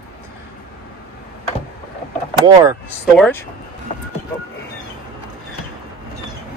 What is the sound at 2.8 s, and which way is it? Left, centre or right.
Speech, centre.